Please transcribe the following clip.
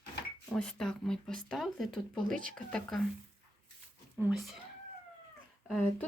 Ось так ми поставили. Тут поличка така. Ось. Тут